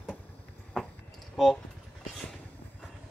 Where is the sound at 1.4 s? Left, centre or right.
Centre.